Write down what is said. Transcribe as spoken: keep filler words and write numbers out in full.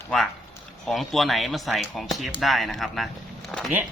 ว่าของตัวไหนมาใส่ของเชฟได้นะครับนะ ทีนี้